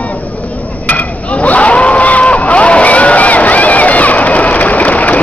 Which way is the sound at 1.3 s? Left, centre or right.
Left.